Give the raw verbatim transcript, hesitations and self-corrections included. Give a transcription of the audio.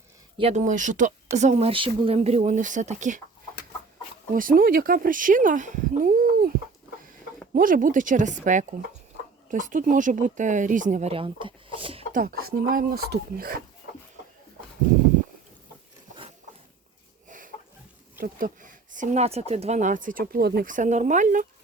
Я думаю, що то завмерші були ембріони все-таки. Ось, ну, яка причина? Ну, може бути через спеку. Тобто тут може бути різні варіанти. Так, знімаємо наступних. Тобто сімнадцять дванадцять оплодних все нормально.